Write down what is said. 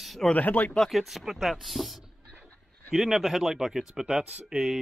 Or the headlight buckets, but that's... He didn't have the headlight buckets, but that's a